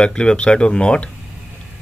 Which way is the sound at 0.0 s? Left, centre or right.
Left.